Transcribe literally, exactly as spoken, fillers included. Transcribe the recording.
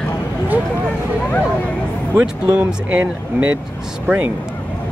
Which blooms in mid-spring.